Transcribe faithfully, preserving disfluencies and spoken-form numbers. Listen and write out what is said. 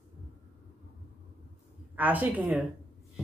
All she can hear.